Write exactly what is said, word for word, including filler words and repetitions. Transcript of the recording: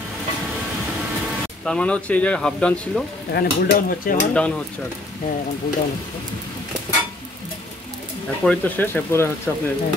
তার মানে হচ্ছে এই জায়গায় হাফ ডান ছিল, এখানে ফুল ডাউন হচ্ছে, ফুল ডাউন হচ্ছে আর কি। হ্যাঁ, এখন ফুল ডাউন হচ্ছে। এরপরেই তো শেষ, এরপরে হচ্ছে আপনি। হ্যাঁ।